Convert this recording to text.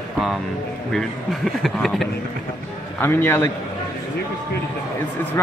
Weird. I mean, yeah, like it's.